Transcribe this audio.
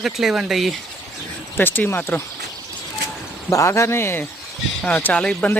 లేవండి అయ్యి పెస్టీ మాత్రం బాగానే చాలా ఇబ్బంది.